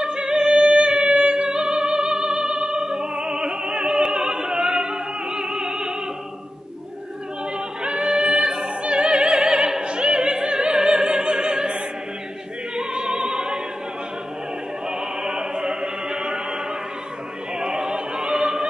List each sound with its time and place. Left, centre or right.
0.0 s music: right
7.8 s opera: right
14.9 s opera: right
17.6 s opera: right